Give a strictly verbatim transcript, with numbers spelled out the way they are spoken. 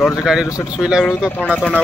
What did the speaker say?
Lodge ଗାଡ଼ିରୁ ସେଠି ଶୋଇଲା ବେଳକୁ ତ ଥଣ୍ଡା ଥଣ୍ଡା।